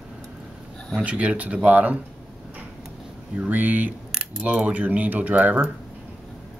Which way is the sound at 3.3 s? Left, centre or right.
Right.